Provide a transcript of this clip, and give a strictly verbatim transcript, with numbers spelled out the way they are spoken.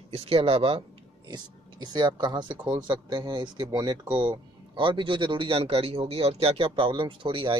इसके अलावा इस इसे आप कहाँ से खोल सकते हैं, इसके बोनेट को, और भी जो ज़रूरी जानकारी होगी और क्या क्या प्रॉब्लम्स थोड़ी आई।